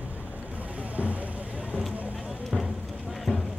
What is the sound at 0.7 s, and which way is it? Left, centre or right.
Boat, right.